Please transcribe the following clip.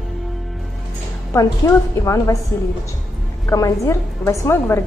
Панфилов Иван Васильевич, командир 8-й гвардейской.